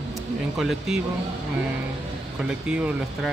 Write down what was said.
En colectivo los trae.